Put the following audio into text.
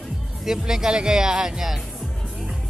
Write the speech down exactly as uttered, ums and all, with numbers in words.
Simpleng kaligayahan yan.